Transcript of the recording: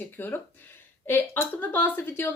Çekiyorum. Aklımda bazı videolar